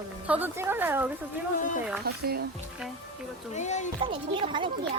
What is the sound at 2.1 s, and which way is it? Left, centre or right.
Speech, right.